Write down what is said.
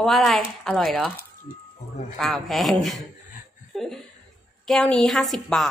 ราะว่าอะไร อร่อยเหรอ เปล่าแพง แก้วนี้50 บาท